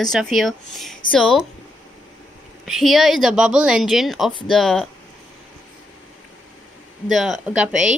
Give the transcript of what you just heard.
Stuff here. So here is the bubble engine of the Guppy.